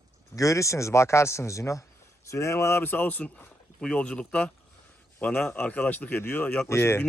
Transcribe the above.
Görürsünüz, bakarsınız. Süleyman abi sağ olsun bu yolculukta bana arkadaşlık ediyor. Yaklaşık